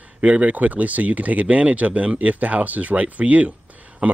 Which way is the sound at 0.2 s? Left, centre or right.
Right.